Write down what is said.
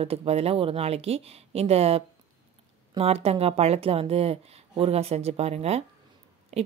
பதிலாக ஒரு நாளைக்கு இந்த நார்த்தங்காய் பழத்தில் வந்து ஊறுகாய் செஞ்சு பாருங்கள்.